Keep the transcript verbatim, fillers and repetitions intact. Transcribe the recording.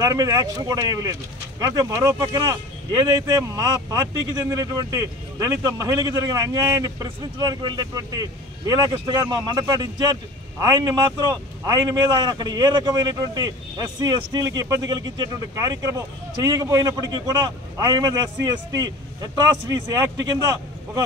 దాని మీద యాక్షన్ కూడా ఏమీ లేదు. కాకపోతే మరో పక్కన ఏదైతే మా పార్టీకి చెందినటువంటి దళిత మహిళకి జరిగిన అన్యాయాన్ని ప్రశ్నించడానికి వెళ్ళినటువంటి లీలాకృష్ణ గారు మా మండపేట ఇన్ఛార్జ్, ఆయన్ని మాత్రం ఆయన మీద ఆయన అక్కడ ఏ రకమైనటువంటి ఎస్సీ ఎస్టీలకి ఇబ్బంది కలిగించేటువంటి కార్యక్రమం చేయకపోయినప్పటికీ కూడా ఆయన మీద SC ST atrocities act కింద ఒక